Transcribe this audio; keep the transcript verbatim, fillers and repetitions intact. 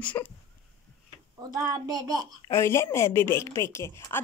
O da bebe. Öyle mi bebek peki?